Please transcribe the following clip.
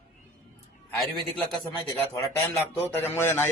आयुर्वेदिकला कसं माहितीये का, थोडा टाइम लागतो, त्याच्यामुळे ना.